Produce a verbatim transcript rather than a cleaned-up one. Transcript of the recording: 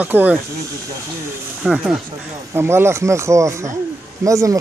מה קורה? אמרה לך מכועכה. מה זה?